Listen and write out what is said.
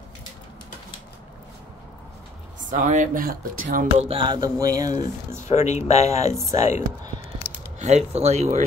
Sorry about the tumble die. The wind is pretty bad, so hopefully we're